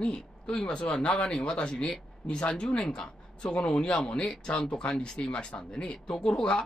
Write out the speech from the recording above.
と言いますのは、長年私ね、2、30年間、そこのお庭もね、ちゃんと管理していましたんでね。ところが、